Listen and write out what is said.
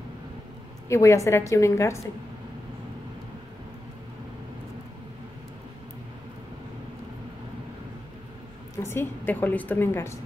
Y voy a hacer aquí un engarce. Así, dejo listo mi engarce.